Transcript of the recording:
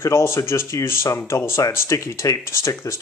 You could also just use some double-sided sticky tape to stick this